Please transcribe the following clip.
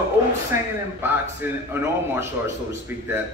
The old saying in boxing, in all martial arts, so to speak, that